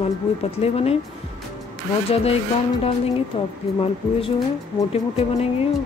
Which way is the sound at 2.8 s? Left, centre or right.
Centre.